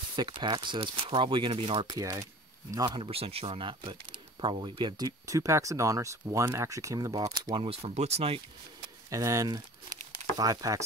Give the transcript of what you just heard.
Thick pack, so that's probably going to be an RPA. Not 100% sure on that, but probably. We have two packs of Donruss. One actually came in the box. One was from Blitz Night. And then 5 packs.